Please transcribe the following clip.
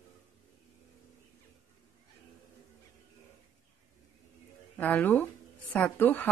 Lalu 1